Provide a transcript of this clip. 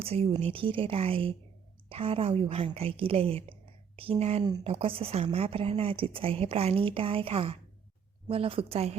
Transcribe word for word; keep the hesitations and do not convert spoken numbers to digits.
จะอยู่ในที่ใด ๆ ถ้าเราอยู่ห่างไกลกิเลส ที่นั่นเราก็จะสามารถพัฒนาจิตใจให้ปราณีตได้ค่ะ เมื่อเราฝึกใจให้